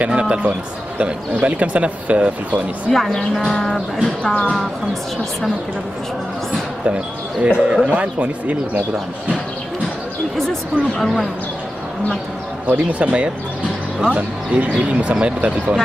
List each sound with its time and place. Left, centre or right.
0.0 s speech: centre
2.9 s speech: centre
4.0 s speech: centre
7.4 s speech: centre
12.6 s speech: right